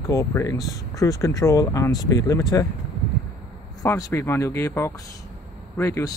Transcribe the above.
Incorporating cruise control and speed limiter, 5-speed manual gearbox, radio.